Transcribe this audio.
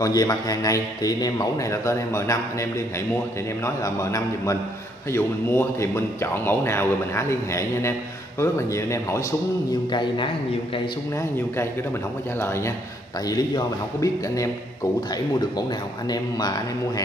Còn về mặt hàng này thì anh em mẫu này là tên M5, anh em liên hệ mua thì anh em nói là M5 giùm mình. Ví dụ mình mua thì mình chọn mẫu nào rồi mình hãy liên hệ nha anh em. Có rất là nhiều anh em hỏi súng nhiêu cây, ná nhiêu cây, súng ná nhiêu cây, cái đó mình không có trả lời nha. Tại vì lý do mình không có biết anh em cụ thể mua được mẫu nào. Anh em mà anh em mua hàng.